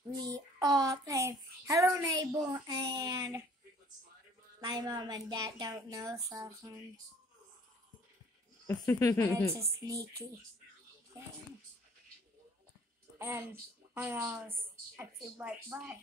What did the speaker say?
We are playing Hello Neighbor, and my mom and dad don't know something. And it's a sneaky thing. And my mom's actually right by.